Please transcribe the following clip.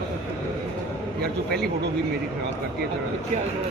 यार, जो पहली फोटो भी मेरी खराब करती है जरा।